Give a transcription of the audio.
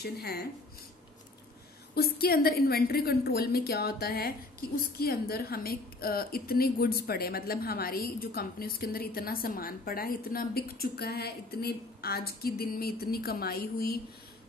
है, उसके अंदर इन्वेंट्री कंट्रोल में क्या होता है कि उसके अंदर हमें इतने गुड्स पड़े, मतलब हमारी जो कंपनी उसके अंदर इतना सामान पड़ा है, इतना बिक चुका है, इतने आज के दिन में इतनी कमाई हुई।